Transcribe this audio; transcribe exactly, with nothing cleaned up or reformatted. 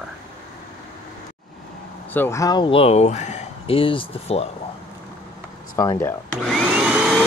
So how low is the flow? Let's find out.